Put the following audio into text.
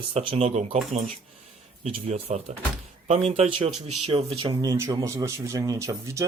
Wystarczy nogą kopnąć i drzwi otwarte. Pamiętajcie oczywiście o wyciągnięciu, o możliwości wyciągnięcia.